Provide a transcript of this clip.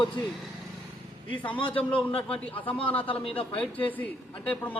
వచ్చి ఈ సమాజంలో ఉన్నటువంటి అసమానతల మీద ఫైట్ చేసి, అంటే ఇప్పుడు.